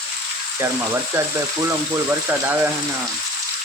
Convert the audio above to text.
અત્યારમાં વરસાદ ભાઈ ફૂલમ ફૂલ વરસાદ આવે છે ને.